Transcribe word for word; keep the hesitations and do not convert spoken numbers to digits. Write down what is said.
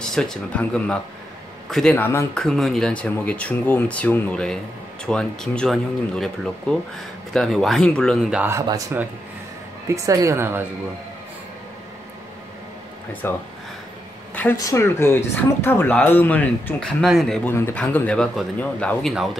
지쳤지만 방금 막 그대 나만큼은 이란 제목의 중고음 지옥 노래 조한 김조한 형님 노래 불렀고, 그 다음에 와인 불렀는데 아 마지막에 삑사리가 나가지고, 그래서 탈출 그 이제 삼 옥타브 라음을 좀 간만에 내보는데 방금 내봤거든요. 나오긴 나오더라고요.